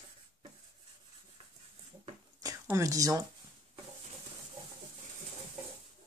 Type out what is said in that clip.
En me disant.